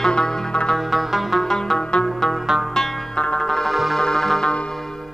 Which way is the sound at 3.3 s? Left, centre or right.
Centre.